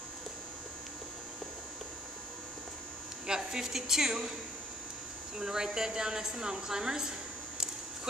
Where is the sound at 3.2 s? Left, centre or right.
Centre.